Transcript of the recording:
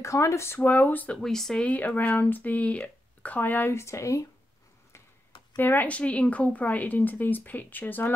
The kind of swirls that we see around the coyote, they're actually incorporated into these pictures. I